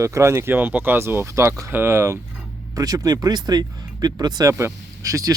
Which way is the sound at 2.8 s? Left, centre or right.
Right.